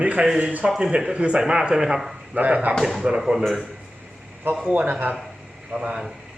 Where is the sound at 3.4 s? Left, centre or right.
Centre.